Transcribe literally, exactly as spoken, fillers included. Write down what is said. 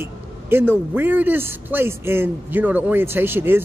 In the weirdest place, and you know, the orientation is